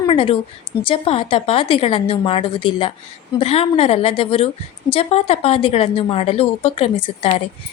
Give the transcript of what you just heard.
ಬ್ರಾಹ್ಮಣರು ಜಪ ತಪಾದಿಗಳನ್ನು ಮಾಡುವುದಿಲ್ಲ. ಬ್ರಾಹ್ಮಣರಲ್ಲದವರು ಜಪ ತಪಾದಿಗಳನ್ನು ಮಾಡಲು ಉಪಕ್ರಮಿಸುತ್ತಾರೆ.